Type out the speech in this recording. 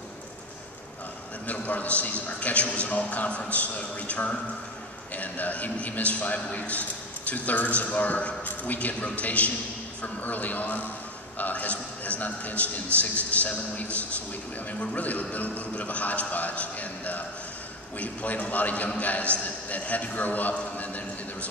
The middle part of the season. Our catcher was an all-conference return, and he missed 5 weeks. 2/3 of our weekend rotation from early on has not pitched in 6 to 7 weeks. So I mean, we're really a little bit of a hodgepodge, and we played a lot of young guys that had to grow up, and then there was